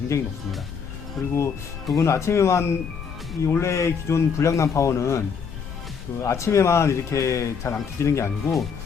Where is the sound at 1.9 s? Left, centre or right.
Left.